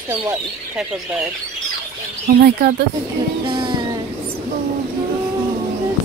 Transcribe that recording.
And what type of bird? Oh my god, the fish. So beautiful.